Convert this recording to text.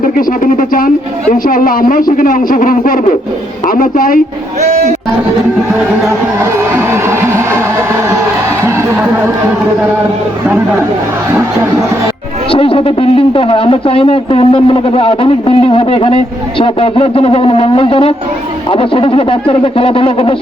সাথে নিতে চান, ইনশাআল্লাহ আমরাও সেখানে অংশগ্রহণ করব। আমরা চাই সেই সাথে বিল্ডিংটা হয়। আমরা চাই না একটা উন্নয়নমূলক একটা আধুনিক বিল্ডিং হবে এখানে, সেটা বজরার জন্য যেমন মঙ্গলজনক, আবার ছোট ছোট বাচ্চারা যে খেলাধুলা করবে।